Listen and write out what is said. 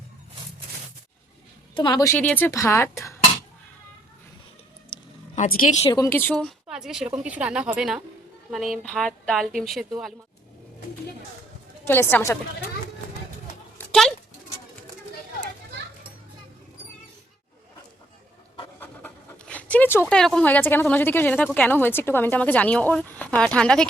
তো মা বসিয়ে দিয়েছে ভাত। আজকে সেরকম কিছু রান্না হবে না, মানে ভাত, ডাল, ডিম সেদ্ধ, আলু। চলে এসছে আমার সাথে, চল। চিনি চোখটা এরকম হয়ে গেছে কেন? তোমরা যদি কেউ জেনে থাকো কেন হয়েছে, একটু কমেন্টে আমাকে জানিও। ওর ঠান্ডা থেকে।